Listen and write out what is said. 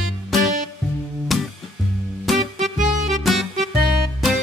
(no speech)